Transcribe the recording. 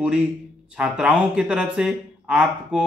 पूरी छात्राओं की तरफ से आपको।